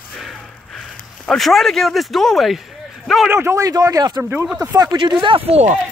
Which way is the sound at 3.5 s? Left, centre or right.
Right.